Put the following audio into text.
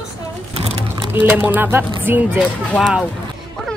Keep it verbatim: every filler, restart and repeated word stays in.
Λεμονάδα ginger. Wow.